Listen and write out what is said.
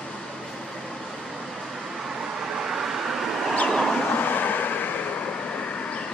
(no speech)